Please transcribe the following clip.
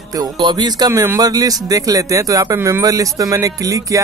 हो। तो अभी इसका मेंबर लिस्ट देख लेते हैं। तो यहाँ पे मेंबर लिस्ट पे मैंने क्लिक किया।